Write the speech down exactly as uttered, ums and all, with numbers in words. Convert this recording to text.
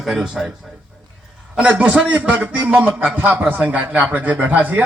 કર્યો સાહેબ. અને દૂસરી ભક્તિ મમ કથા પ્રસંગ, એટલે આપણે જે બેઠા છીએ.